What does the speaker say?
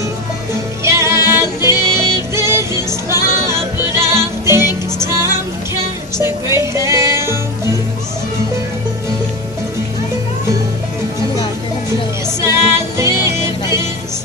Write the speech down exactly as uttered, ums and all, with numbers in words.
Yeah, I live this life, but I think it's time to catch that Greyhound bus. Oh my God, here comes another one. Yes, I live this.